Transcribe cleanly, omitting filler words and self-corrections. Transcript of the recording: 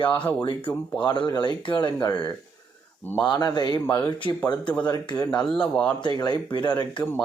ஒலிக்கும் பாடல்களை கேளுங்கள். மனதை மகிழ்ச்சிப்படுத்துவதற்கு நல்ல வார்த்தைகளை பிறருக்கு.